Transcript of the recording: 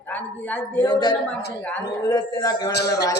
దానికి అది దేవుడు మనిషి కాదు. నువ్వు తెస్తే నాకు ఏమైనా.